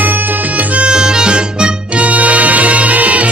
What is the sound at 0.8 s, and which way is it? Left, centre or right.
Harmonica, centre.